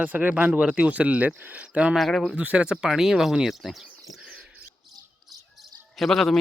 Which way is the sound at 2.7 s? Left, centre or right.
Centre.